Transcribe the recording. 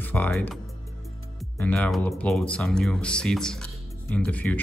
And I will upload some new seeds in the future.